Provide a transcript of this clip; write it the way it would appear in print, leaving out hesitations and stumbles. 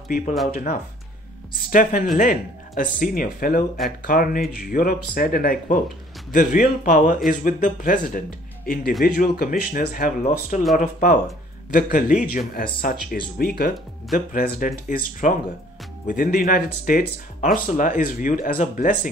People out enough. Stefan Lehn, a senior fellow at Carnegie Europe, said, and I quote, "The real power is with the president. Individual commissioners have lost a lot of power. The collegium as such is weaker, the president is stronger. Within the United States, Ursula is viewed as a blessing.